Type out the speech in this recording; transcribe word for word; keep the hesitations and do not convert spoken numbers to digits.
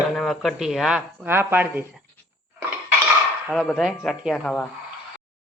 અને હવે કઢી, હા હા પાડી દેશે. હાલો બધાય ગાંઠિયા ખાવા.